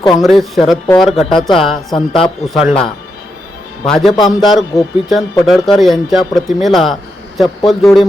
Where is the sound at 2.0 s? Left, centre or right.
Centre.